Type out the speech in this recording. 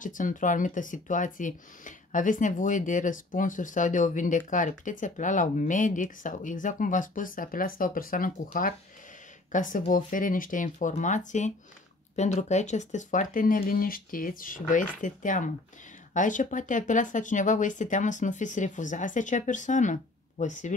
Într-o anumită situație, aveți nevoie de răspunsuri sau de o vindecare. Puteți apela la un medic sau, exact cum v-am spus, apelați la o persoană cu har ca să vă ofere niște informații, pentru că aici sunteți foarte neliniștiți și vă este teamă. Aici poate apelați la cineva, vă este teamă să nu fiți refuzați de acea persoană. Posibil.